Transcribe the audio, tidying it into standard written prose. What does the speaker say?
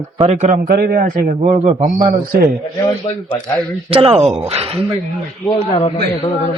પરિક્રમ કરી રહ્યા છે કે ગોળ ગોળ ભમવાનું છે. ચલો. ગોળ થોડો થોડો.